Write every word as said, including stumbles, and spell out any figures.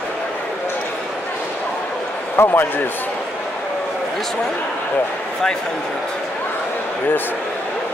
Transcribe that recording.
How much this? This one? Yeah. five hundred. Yes.